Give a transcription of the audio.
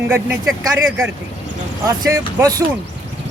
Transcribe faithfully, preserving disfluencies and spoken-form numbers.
संघटनेचे कार्यकर्ते असे बसून.